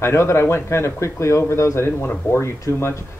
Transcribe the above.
I know that I went kind of quickly over those. I didn't want to bore you too much.